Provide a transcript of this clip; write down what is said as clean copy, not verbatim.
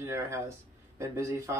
Engineer has been busy.